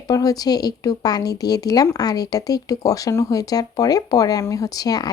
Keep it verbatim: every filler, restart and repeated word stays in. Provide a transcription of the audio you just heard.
এরপর হচ্ছে একটু পানি দিয়ে দিলাম, আর এটাতে একটু কষানো হয়ে যাওয়ার পরে পরে আমি হচ্ছে।